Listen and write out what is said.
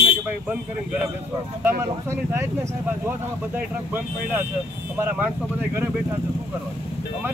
કે ભાઈ બંધ કરીને ઘરે બેસવાનું. આમાં નુકસાની થાય જ ને સાહેબ. આ જો તમે બધા ટ્રક બંધ પડ્યા છે, અમારા માણસો બધા ઘરે બેઠા છે, શું કરવાનું? અમારી?